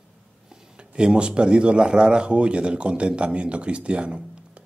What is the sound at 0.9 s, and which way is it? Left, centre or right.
Speech, right.